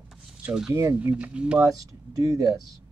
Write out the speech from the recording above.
So again, you must do this.